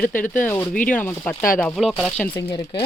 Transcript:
எடுத்து எடுத்து ஒரு வீடியோ நமக்கு பத்தாது, அவ்வளோ கலெக்ஷன்ஸ் இங்கே இருக்குது.